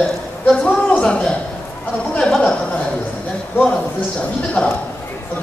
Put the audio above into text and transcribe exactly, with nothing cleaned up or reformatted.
じゃあ、つば九郎さんね、あの答えまだ書かないでくださいね。ドアラのジェスチャーを見てから。